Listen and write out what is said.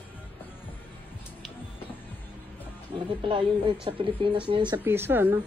Malaki pala yung rate sa Pilipinas ngayon sa piso, ano?